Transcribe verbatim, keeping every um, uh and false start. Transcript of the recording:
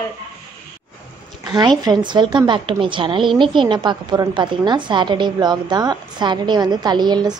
Hi friends, welcome back to my channel. இன்றைக்கி என்ன பார்க்க போகிறோன்னு பார்த்தீங்கன்னா சாட்டர்டே vlog தான். சாட்டர்டே வந்து தளியல்னு.